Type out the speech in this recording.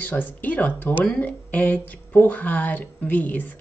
És az iraton egy pohár víz.